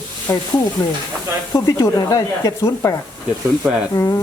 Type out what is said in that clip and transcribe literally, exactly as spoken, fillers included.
ไอ้ธูปนี่ธูปที่จุดเนี่ยได้เจ็ดศูนย์แปด เจ็ดศูนย์แปด